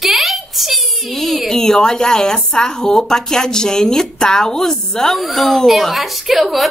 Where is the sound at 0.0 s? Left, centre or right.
Centre.